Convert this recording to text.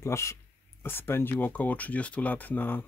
Spędził około 30 lat na